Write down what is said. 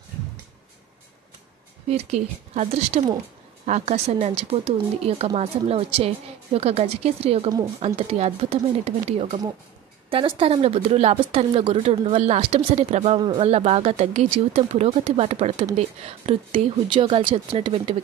వీరికి అదృష్టము ఆకాశాన్ని అంచిపోతూ ఉంది. ఈ యొక్క మాసంలో వచ్చే ఈ యొక్క గజకేసరి యోగము అంతటి అద్భుతమైనటువంటి యోగము. ధనస్థానంలో బుధుడు, లాభస్థానంలో గురుడు ఉండడం వల్ల అష్టమ శని ప్రభావం వల్ల బాగా తగ్గి జీవితం పురోగతి బాట పడుతుంది. వృత్తి ఉద్యోగాలు చేస్తున్నటువంటి